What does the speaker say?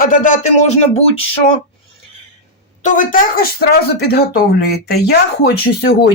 А додати можна будь-що, то ви також зразу підготовлюєте. Я хочу сьогодні.